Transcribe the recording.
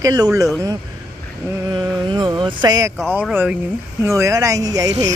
Cái lưu lượng ngựa xe cộ rồi những người ở đây như vậy thì.